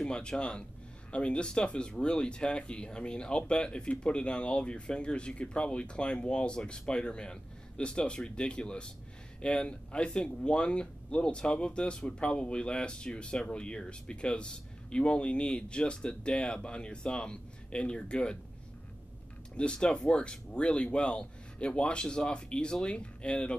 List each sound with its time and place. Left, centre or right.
0.0 s speech: left
19.5 s speech: left